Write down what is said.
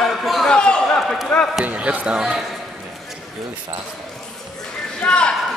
Pick it up, pick it up, pick it up. Getting your hips down. Yeah, really fast.